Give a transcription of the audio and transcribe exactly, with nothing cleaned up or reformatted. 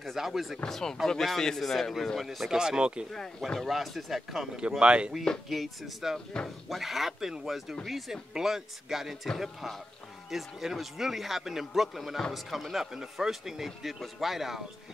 Because I was Just want to rub your face around in the in that, brother. seventies when it started. Make you smoke it. Right. When the Rastas had come and brought Make you buy it. the weed gates and stuff. What happened was the reason Blunts got into hip hop is, and it was really happened in Brooklyn when I was coming up. And the first thing they did was White Owls.